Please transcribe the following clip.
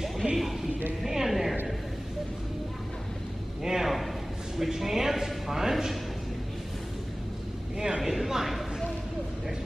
Feet, keep that hand there. Now, switch hands, punch. Down, in the line. Next.